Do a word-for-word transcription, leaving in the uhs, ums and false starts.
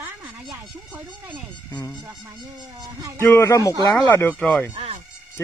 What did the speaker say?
Mà nó dài xuống khỏi đúng đây này. Ừ. Được mà như hai Chưa ra một lá là được rồi. À.